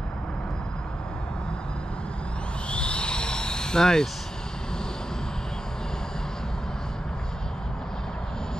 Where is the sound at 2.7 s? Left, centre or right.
Left.